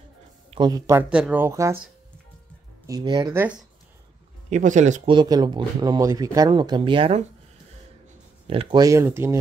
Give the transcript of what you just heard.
Con sus partes rojas y verdes. Y pues el escudo que lo modificaron, lo cambiaron. El cuello lo tiene.